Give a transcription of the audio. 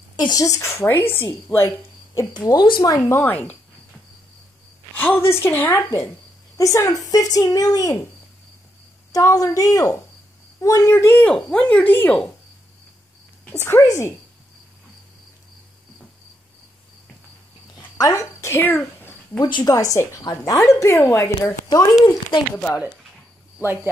It's just crazy. Like, it blows my mind how this can happen. They signed a $15 million deal. 1 year deal. 1 year deal. It's crazy. I don't care what you guys say. I'm not a bandwagoner. Don't even think about it like that.